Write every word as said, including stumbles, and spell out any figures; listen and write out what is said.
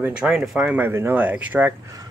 I've been trying to find my vanilla extract.